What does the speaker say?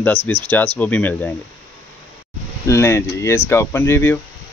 10, 20, 50 वो भी मिल जाएंगे। लें जी, ये इसका ओपन रिव्यू।